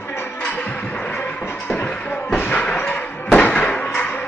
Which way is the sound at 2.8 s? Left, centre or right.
Left.